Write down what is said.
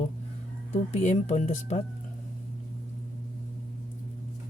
2 PM on the spot.